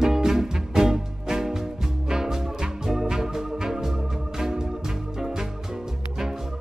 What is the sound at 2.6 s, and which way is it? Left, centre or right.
Organ, centre.